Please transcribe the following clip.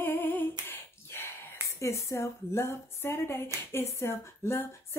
Yes, it's Self-Love Saturday. It's Self-Love Saturday.